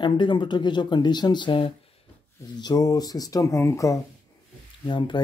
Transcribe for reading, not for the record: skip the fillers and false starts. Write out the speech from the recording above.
MD computer की जो conditions हैं, जो सिस्टम है उनका, यहाँ हम।